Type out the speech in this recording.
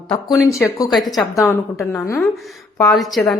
తక్కువ నుంచి ఎక్కువకైతే చెప్దాం అనుకుంటున్నాను. పాలు ఇచ్చేదాన్ని.